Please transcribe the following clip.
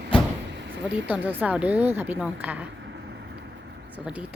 สวัสดีตอนเช้าๆ เด้อค่ะพี่น้องค่ะ สวัสดี